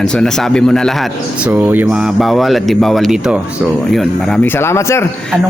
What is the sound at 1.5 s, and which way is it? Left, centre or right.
Speech, centre.